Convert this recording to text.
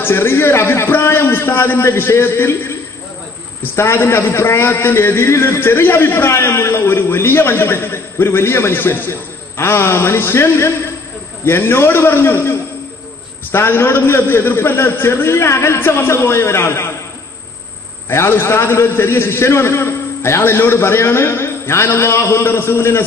ചെറിയൊരു അഭിപ്രായം ഉസ്താദിന്റെ വിഷയത്തിൽ, ഉസ്താദിന്റെ അഭിപ്രായത്തിനെതിരിൽ ഒരു ചെറിയ അഭിപ്രായമുള്ള ഒരു വലിയ പണ്ഡിതൻ, ഒരു വലിയ മനുഷ്യൻ, ആ മനുഷ്യൻ എന്നോട് പറഞ്ഞു, ഉസ്താദിനോടൊന്നും എതിർപ്പല്ല, ചെറിയ അകൽച്ച വന്നു പോയ ഒരാൾ, അയാൾ ഉസ്താദിന്റെ ഒരു ചെറിയ ശിഷ്യനുമാണ്. അയാൾ എന്നോട് പറയാണ്, ഞാൻ അള്ളാഹുവിന്റെ റസൂലിനെ